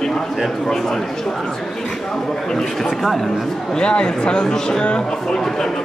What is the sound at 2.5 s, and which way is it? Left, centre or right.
Speech, centre.